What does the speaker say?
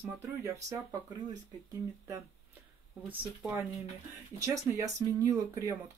Смотрю, я вся покрылась какими-то высыпаниями. И честно, я сменила крем. Вот.